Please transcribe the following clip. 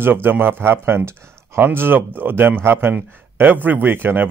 Of them have happened. Hundreds of them happen every week and every